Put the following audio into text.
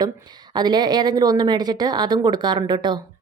അതിൽ ഏതെങ്കിലും ഒന്ന് മേടിച്ചിട്ട് അതും കൊടുക്കാറുണ്ട് കേട്ടോ.